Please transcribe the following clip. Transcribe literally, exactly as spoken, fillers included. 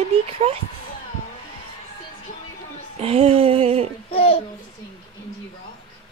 Crust.